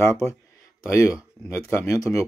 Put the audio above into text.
Capa. Tá aí, ó. Medicamento. Meu.